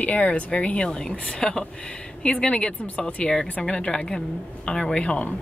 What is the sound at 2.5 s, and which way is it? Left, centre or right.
A woman's voice, left.